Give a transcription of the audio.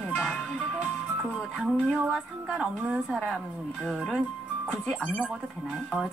근데 꼭 그 당뇨와 상관없는 사람들은 굳이 안 먹어도 되나요?